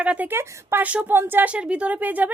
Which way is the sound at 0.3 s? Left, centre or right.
Right.